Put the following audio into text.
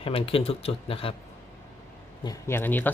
ให้มันขึ้นทุกจุดนะครับ เนี่ยอย่างอันนี้ก็